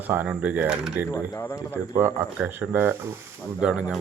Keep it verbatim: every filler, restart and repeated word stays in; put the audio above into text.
സാധനമുണ്ട്, ഗ്യാരണ്ടി ഉണ്ട്. ഇതിപ്പോൾ അക്കേഷ്യന്റെ ഇതാണ് ഞാൻ.